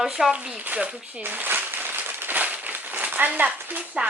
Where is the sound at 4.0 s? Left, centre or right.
Right.